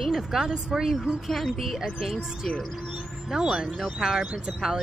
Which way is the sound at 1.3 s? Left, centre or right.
Centre.